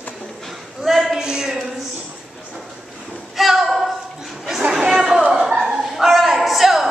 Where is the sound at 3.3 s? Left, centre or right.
Centre.